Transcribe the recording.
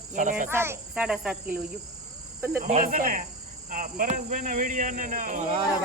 એને 7.5 કિલો ગયું. 15 હમણાં છે ને, આ પરેશભાઈના વિડીયાને.